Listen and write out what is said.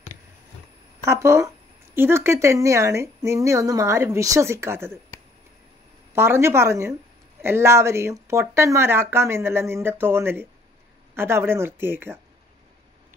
അപ്പോൾ ഇതൊക്കെ തന്നെയാണ് നിന്നെ ഒന്നും ആരും വിശ്വസിക്കാത്തത്. പറഞ്ഞു പറഞ്ഞ് എല്ലാവരെയും പൊട്ടന്മാരാക്കാം എന്നുള്ള നിന്റെ തോന്നൽ അതവിടെ നിർത്തിയേക്കുക.